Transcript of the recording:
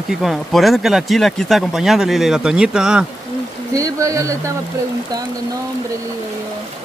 Aquí por eso que la Chila aquí está acompañándole y la Toñita. Ah. Sí, pero yo le estaba preguntando nombre, le digo yo.